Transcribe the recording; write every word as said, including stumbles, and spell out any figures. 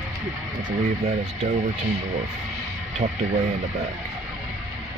I believe that is Doverton Wharf, tucked away in the back.